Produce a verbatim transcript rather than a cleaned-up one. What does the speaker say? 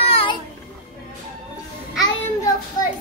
I am the first.